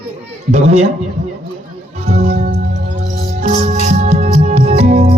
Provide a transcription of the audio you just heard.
बघूया.